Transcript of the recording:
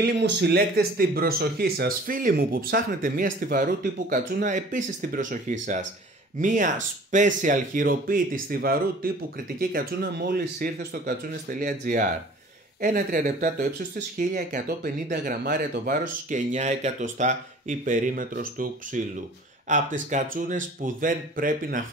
Φίλοι μου συλλέκτες, την προσοχή σας. Φίλοι μου που ψάχνετε μία στιβαρού τύπου κατσούνα, επίσης την προσοχή σας. Μία special χειροποίητη στιβαρού τύπου κρητική κατσούνα μόλις ήρθε στο κατσούνες.gr. 1,37 το ύψος της, 1150 γραμμάρια το βάρος και 9 εκατοστά η περίμετρος του ξύλου. Από τις κατσούνες που δεν πρέπει να